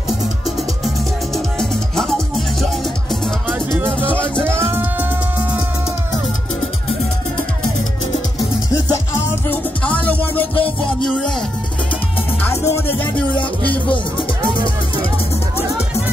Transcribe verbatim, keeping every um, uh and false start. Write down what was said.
How we want to This is all, all the one who come from New York. I know they got New York people.